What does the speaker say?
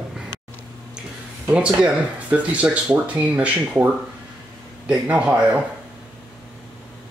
Once again, 5614 Mission Court, Dayton, Ohio.